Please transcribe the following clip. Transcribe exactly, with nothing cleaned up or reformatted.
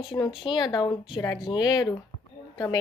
Gente não tinha de onde tirar dinheiro, também.